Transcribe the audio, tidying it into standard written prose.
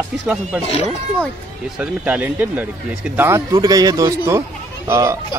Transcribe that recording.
आप किस क्लास में पढ़ती हो? ये सच में टैलेंटेड लड़की है। इसके दांत टूट गई है दोस्तों।